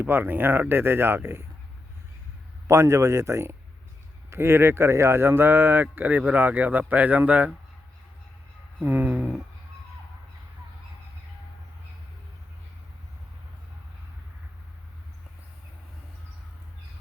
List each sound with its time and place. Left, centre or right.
0.0 s speech: right
2.6 s speech: right
4.3 s speech: right
8.8 s a sound: right